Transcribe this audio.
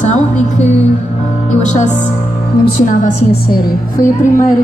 E que eu achasse que me emocionava assim a sério. Foi a primeira.